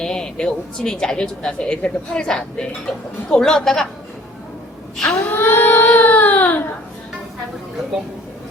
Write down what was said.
내가 옥진에 이제 알려주고 나서 애들한테 화를 잘 안 내. 이거 올라왔다가 아. 갖고.